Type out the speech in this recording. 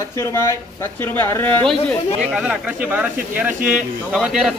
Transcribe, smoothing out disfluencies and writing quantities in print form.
700 रुपये, 700 रुपये, अरे 1000, 1100, 1200, 1300, 13.25.